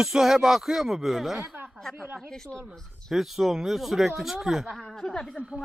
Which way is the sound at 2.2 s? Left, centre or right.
Centre.